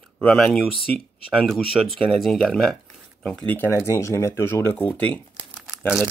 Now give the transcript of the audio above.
Roman Josi, Andrew Shaw du Canadien également. Donc les Canadiens, je les mets toujours de côté. Il y en a.